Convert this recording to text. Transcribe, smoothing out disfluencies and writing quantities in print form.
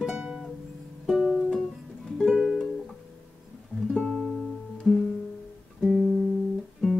(no speech)